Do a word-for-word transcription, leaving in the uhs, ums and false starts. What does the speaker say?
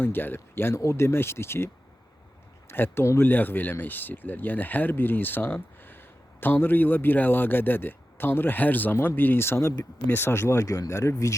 Gəlib. Yəni o deməkdir ki, hətta onu ləğv eləmək istəyirdilər. Yəni hər bir insan Tanrı ilə bir əlaqədədir. Tanrı hər zaman bir insana mesajlar göndərir.